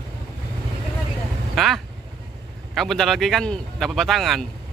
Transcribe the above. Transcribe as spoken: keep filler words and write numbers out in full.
Hah? Kamu bentar lagi kan dapat batangan.